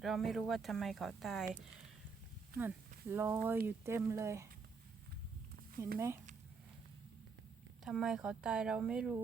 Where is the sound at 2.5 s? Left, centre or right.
Right.